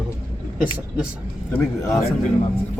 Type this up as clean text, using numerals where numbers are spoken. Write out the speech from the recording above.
Yes sir, yes sir. तुम्ही.